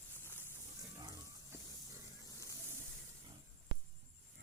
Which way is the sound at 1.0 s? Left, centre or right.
Centre.